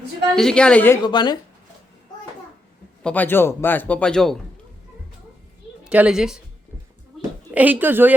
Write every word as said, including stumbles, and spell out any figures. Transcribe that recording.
તીશુ, ક્યાં લઈ જઈશ પપ્પાને? પપ્પા જો, બસ પપ્પા જો, ક્યાં લઈ જઈશ? એ તો જોઈએ.